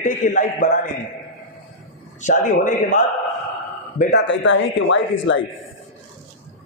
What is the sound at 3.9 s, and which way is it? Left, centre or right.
A man's voice, left.